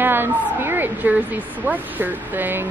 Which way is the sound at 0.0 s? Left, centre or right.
Right.